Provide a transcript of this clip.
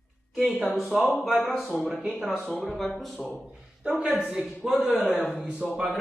Quem está no sol vai para a sombra, quem está na sombra vai para o sol. Então quer dizer que quando eu elevo isso ao quadrado,